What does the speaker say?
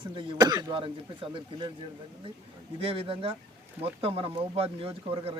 ఈ ఓటు ద్వారా అని చెప్పేసి అందరికి తెలియజేయడం జరిగింది. ఇదే విధంగా మొత్తం మన మహబూబాబాద్ నియోజకవర్గ.